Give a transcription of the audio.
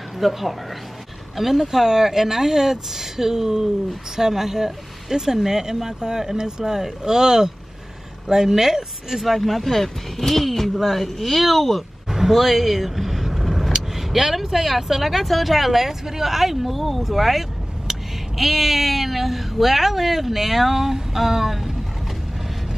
The car. I'm in the car and I had to tie my hair. It's a net in my car and it's like, ugh. Like nets is like my pet peeve. Like, ew. But yeah, let me tell y'all. So like I told y'all last video, I moved, right? And where I live now,